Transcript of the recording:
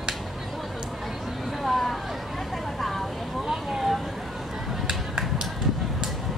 係住㗎嘛，一個頭有冇。